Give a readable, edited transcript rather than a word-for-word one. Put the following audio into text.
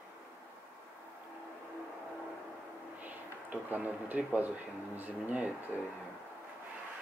Только оно внутри пазухи, оно не заменяет ее.